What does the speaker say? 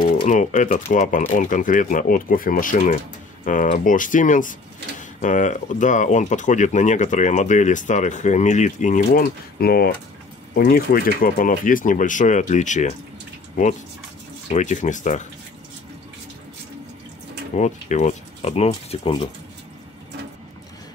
Ну, этот клапан, он конкретно от кофемашины Bosch Siemens. Да, он подходит на некоторые модели старых Melitta и Nivon, но у них, у этих клапанов, есть небольшое отличие. Вот в этих местах. Вот и вот. Одну секунду.